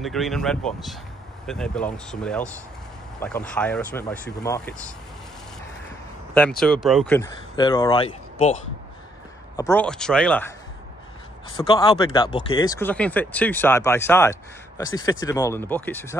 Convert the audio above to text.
The green and red ones, I think they belong to somebody else, like on hire or something by supermarkets. Them two are broken, they're all right, but I brought a trailer. I forgot how big that bucket is because I can fit two side by side. I actually fitted them all in the bucket, so it's